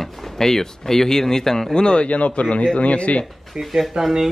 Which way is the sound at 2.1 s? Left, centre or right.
Left.